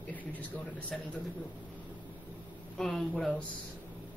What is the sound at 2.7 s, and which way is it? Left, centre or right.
Speech, centre.